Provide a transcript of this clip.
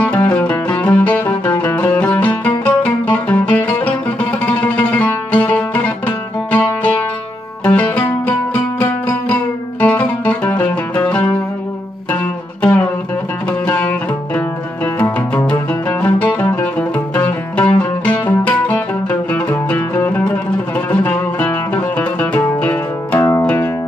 (no speech)